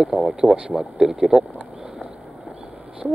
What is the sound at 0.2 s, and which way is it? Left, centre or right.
Speech, centre.